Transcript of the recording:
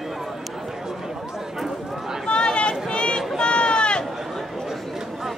Come on, SP, come on!